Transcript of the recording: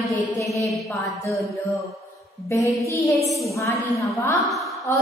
देते हैं बादल, बहती है सुहानी हवा। और।